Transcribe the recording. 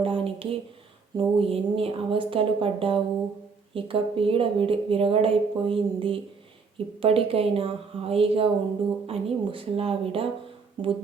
నువ్వు ఎన్ని అవస్థలు పడ్డావు? ఇక పీడ విరగడైపోయింది. ఇప్పటికైనా హాయిగా ఉండు అని ముసలావిడ.